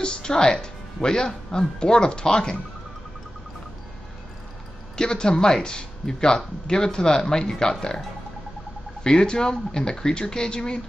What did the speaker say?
Just try it, will ya? I'm bored of talking. Give it to Mite. Give it to that mite you got there. Feed it to him? In the creature cage, you mean?